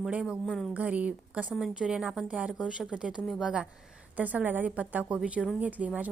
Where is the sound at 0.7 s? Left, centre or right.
Right.